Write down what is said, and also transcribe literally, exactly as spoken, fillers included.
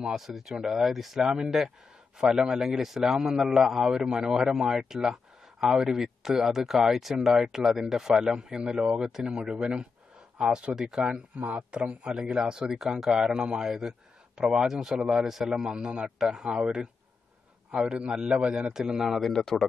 ആസ്വദിച്ചുകൊണ്ട്, അതായത് ഇസ്ലാമിന്റെ ഫലം അല്ലെങ്കിൽ ഇസ്ലാം എന്നുള്ള ആ ഒരു മനോഹരമായിട്ടുള്ള ആ ഒരു വിത്ത് അത് കായ്ച്ചുണ്ടായിട്ടുള്ള അതിന്റെ ഫലം ഇന്ന് ലോകത്തിന് മുഴുവനും ആസ്വദിക്കാൻ മാത്രം അല്ലെങ്കിൽ ആസ്വദിക്കാൻ കാരണമായത് പ്രവാചകൻ സല്ലല്ലാഹു അലൈഹി വസല്ലം അന്ന് നട്ട ആ ഒരു ആ ഒരു നല്ല വചനത്തിൽ നിന്നാണ് അതിന്റെ തുടക്കം.